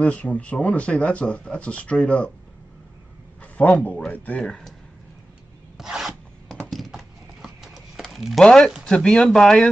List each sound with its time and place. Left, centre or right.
0.0 s speech: centre
3.6 s speech: centre
4.4 s speech: centre
5.8 s filing: centre
6.7 s a sound: centre
8.5 s speech: centre